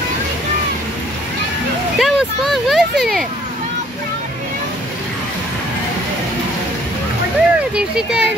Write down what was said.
That was fun, wasn't it? Oh, there's your daddy.